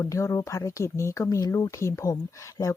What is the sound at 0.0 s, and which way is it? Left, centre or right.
Speech, left.